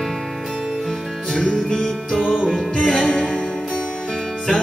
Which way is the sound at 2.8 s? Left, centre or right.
Centre.